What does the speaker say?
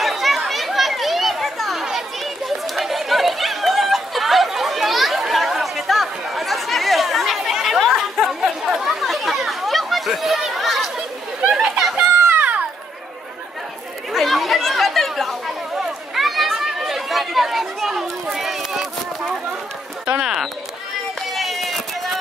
Tona.